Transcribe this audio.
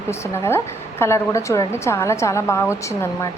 చూపిస్తున్నా కదా, కలర్ కూడా చూడండి చాలా చాలా బాగా వచ్చిందనమాట.